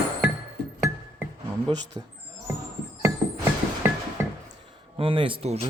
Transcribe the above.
Вон, бачите? Ну, низ теж.